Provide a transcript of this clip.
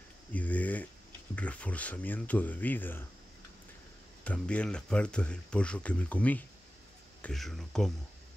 y de reforzamiento de vida. También las partes del pollo que me comí, que yo no como.